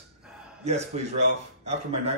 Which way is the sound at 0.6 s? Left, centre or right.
Right.